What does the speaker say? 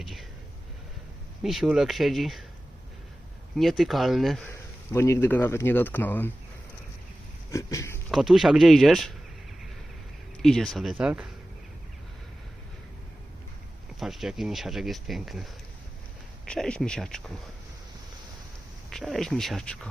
Misiulek siedzi. Nietykalny, bo nigdy go nawet nie dotknąłem. Kotusia, gdzie idziesz? Idzie sobie, tak? Patrzcie, jaki misiaczek jest piękny. Cześć, misiaczku. Cześć, misiaczku.